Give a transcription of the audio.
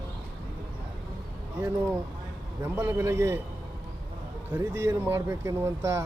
ಏನು ಬೆಂಬಲ ಬೆಲೆಗೆ ಖರೀದಿಯನ್ನು ಮಾಡಬೇಕೆನ್ನುವಂಥ.